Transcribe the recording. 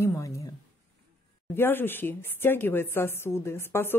Внимание! Вяжущий стягивает сосуды, способствует.